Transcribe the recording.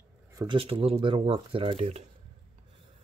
For just a little bit of work that I did.